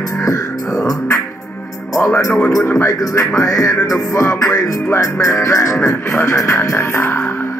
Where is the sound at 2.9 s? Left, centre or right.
Left.